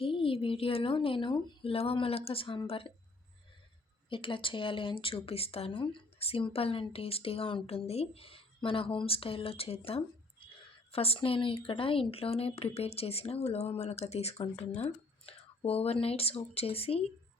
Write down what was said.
ఈ వీడియోలో నేను ఉలవ మొలక సాంబార్ ఎట్లా చేయాలి అని చూపిస్తాను. సింపుల్ అండ్ టేస్టీగా ఉంటుంది. మన హోమ్ స్టైల్లో చేద్దాం. ఫస్ట్ నేను ఇక్కడ ఇంట్లోనే ప్రిపేర్ చేసిన ఉలవ మొలక తీసుకుంటున్నా. Over night soak చేసి.